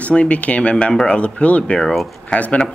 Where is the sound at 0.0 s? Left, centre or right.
Left.